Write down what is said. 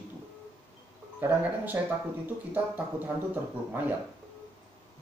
Kadang-kadang saya takut itu kita takut hantu terpeluk mayat.